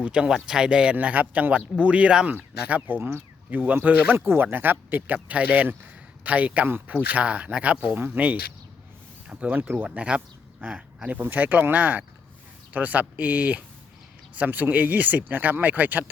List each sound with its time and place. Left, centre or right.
0.0 s speech: centre
0.9 s speech: right
3.0 s speech: right
3.5 s speech: right